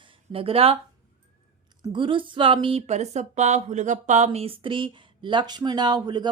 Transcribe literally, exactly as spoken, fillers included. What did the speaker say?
ನಗರ ಗುರುಸ್ವಾಮಿ ಪರಸಪ್ಪ ಹುಲಗಪ್ಪ ಮೇಸ್ತ್ರಿ, ಲಕ್ಷ್ಮಣ ಹುಲಗಪ್ಪ.